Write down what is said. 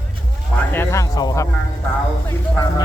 แต่ทางเขาครับ นางสาวทิพา